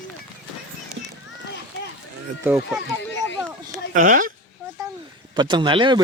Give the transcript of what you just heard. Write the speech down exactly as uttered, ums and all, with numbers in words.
તો હા, પતંગ ના લેવાય.